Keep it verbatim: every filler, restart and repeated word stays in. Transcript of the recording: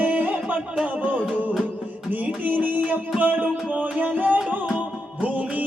పట్టబోదు, నీటిని ఎవ్వడు పోయలేడు భూమి.